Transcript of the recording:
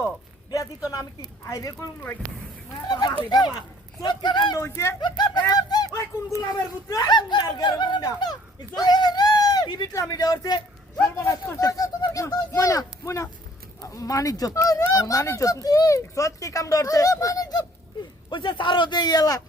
বিয়া দিত না আমি কি আইরে করুম লাগে? বাবা রে বাবা, সব কি কাণ্ড হইছে? ওই কোন গোলামের পুত্র? মুন্ডার ঘরে মুন্ডা। কি বিটলাম এটা হচ্ছে সর্বনাশ করছে। মনা মনা মানিজ্জত, মানিজ্জত, সব কি কাণ্ড হচ্ছে? ওই যে সারো দেই এলা।